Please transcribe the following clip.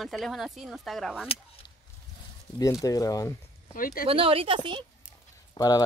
El teléfono así no está grabando. Bien te grabando. Ahorita bueno, ahorita sí. Para la